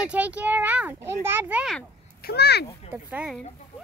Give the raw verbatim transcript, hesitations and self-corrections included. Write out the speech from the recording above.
Take you around in that van. Come on. The van.